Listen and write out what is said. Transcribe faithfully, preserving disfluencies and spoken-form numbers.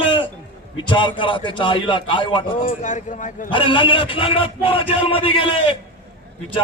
विचार करा, त्याच्या आईला काय वाटत असेल? अरे, लंगड्यात लंगड्यात पोरं जेलमध्ये गेले. विचार.